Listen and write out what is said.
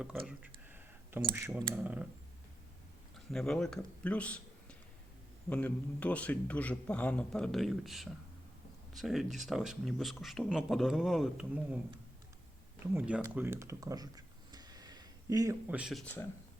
Кажуть, тому що вона невелика, плюс вони досить дуже погано передаються. Це дісталось мені безкоштовно, подарували, тому дякую, як то кажуть. І ось це.